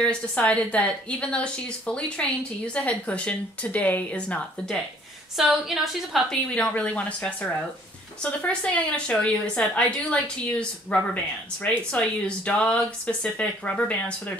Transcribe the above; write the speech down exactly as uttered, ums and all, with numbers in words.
Has decided that even though she's fully trained to use a head cushion, today is not the day. So, you know, she's a puppy. We don't really want to stress her out. So the first thing I'm gonna show you is that I do like to use rubber bands, right? So I use dog-specific rubber bands for their